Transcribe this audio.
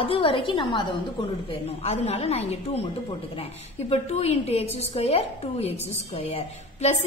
அது வரைக்கும் நம்ம அதை வந்து கொண்டுட்டு போயிடணும். அதனால நான் இங்க 2 மட்டும் போட்டுக்கிறேன். இப்போ 2 into x square 2x square plus.